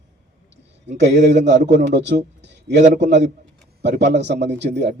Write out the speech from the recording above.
ఇంకా ఏదో విధంగా అనుకొని ఉండొచ్చు, ఏదనుకున్నది పరిపాలనకు సంబంధించింది.